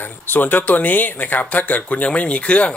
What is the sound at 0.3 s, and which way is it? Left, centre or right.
Speech, left.